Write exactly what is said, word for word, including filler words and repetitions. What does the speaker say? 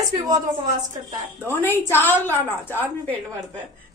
भी बहुत बकवास करता है। दो नहीं चार लाना, चार में पेट भरता है।